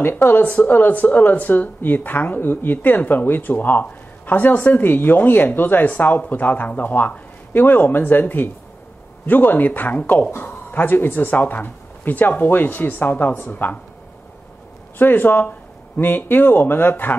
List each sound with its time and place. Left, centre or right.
0.0 s speech: left
15.0 s speech: left